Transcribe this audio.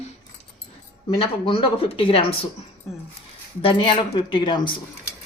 మినపగుండు ఒక 50 గ్రామ్స్, ధనియాలు ఒక 50 గ్రామ్స్.